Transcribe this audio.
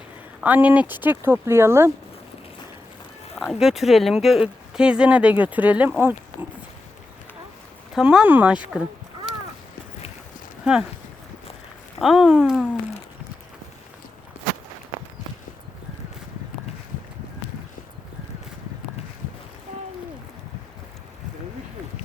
Annene çiçek toplayalım. Götürelim. Teyzene de götürelim. O... Tamam mı aşkım? Ha. Aa.